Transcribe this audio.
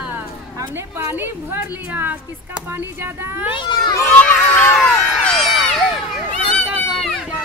हमने पानी भर लिया। किसका पानी ज्यादा? सबका पानी।